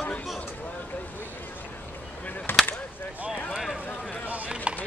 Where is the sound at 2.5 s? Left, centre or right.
Left.